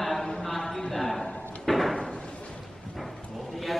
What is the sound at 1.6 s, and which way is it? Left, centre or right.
Slam, centre.